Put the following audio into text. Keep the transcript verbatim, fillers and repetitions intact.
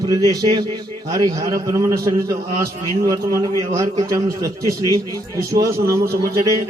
प्रदेशे हरिहर ब्रह्मण सन्निधौ आस्मिन् वर्तमान व्यवहार के चम स्वस्ति श्री विश्वास नाम संवत्सरे।